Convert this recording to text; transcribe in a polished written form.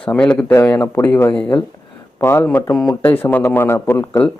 சமையலுக்கு தேவையான பொடி வகைகள், பால் மற்றும் முட்டை சம்பந்தமான பொருட்கள்.